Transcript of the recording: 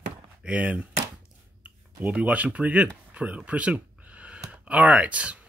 And we'll be watching pretty good pretty soon. All right.